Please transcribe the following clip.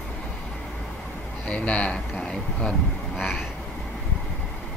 Đấy là cái phần mà.